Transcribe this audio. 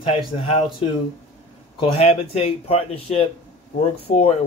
Types and how to cohabitate, partnership, work for, and